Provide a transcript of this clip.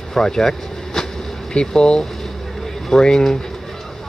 Project. People bring